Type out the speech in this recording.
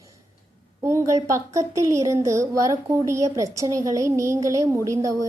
உங்கள் பக்கத்தில் இருந்து வரக்கூடிய பிரச்சனைகளை நீங்களே முடிந்தவரை.